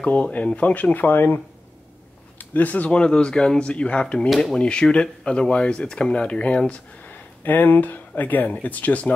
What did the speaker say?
And function fine. This is one of those guns that you have to mean it when you shoot it, otherwise it's coming out of your hands. And again, it's just not.